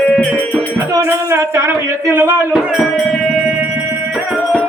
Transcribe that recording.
అదో నదుల స్నానం చేసిన వాళ్ళు.